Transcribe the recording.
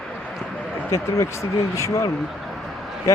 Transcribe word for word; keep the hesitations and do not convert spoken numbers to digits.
Eklettirmek istediğiniz bir şey var mı?